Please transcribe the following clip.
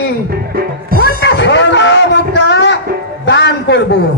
স্বর্ণ মুদ্রা দান করব।